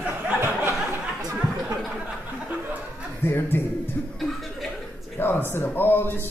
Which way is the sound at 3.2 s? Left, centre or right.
Left.